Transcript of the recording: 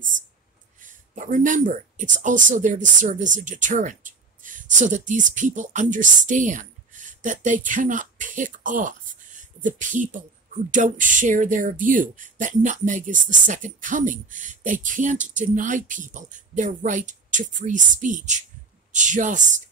But remember, it's also there to serve as a deterrent, so that these people understand that they cannot pick off the people who don't share their view that Nutmeg is the second coming. They can't deny people their right to free speech just